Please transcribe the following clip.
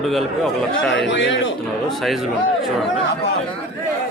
రెండు కలిపి 1,05,000 చెప్తున్నారు. సైజులు ఉన్నాయి చూడండి.